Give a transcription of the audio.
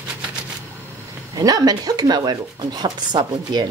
هنا ما نحك ما والو، نحط الصابون ديالي.